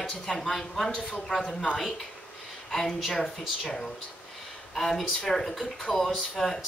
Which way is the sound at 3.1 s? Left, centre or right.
Centre.